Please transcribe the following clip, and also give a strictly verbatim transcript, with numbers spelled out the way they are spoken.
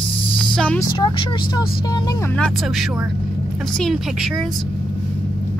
Some structure still standing. I'm not so sure. I've seen pictures.